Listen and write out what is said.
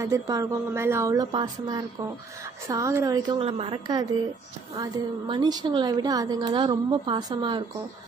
எதிர்பார்க்கும், உங்கள் மேலே அவ்வளோ பாசமாக இருக்கும். சாகிற வரைக்கும் உங்களை மறக்காது. அது மனுஷங்களை விட அதுங்க தான் ரொம்ப பாசமாக இருக்கும்.